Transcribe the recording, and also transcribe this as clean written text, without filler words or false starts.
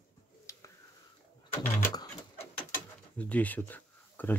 Так, здесь вот.